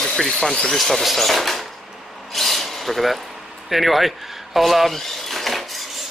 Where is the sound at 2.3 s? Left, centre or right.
Centre.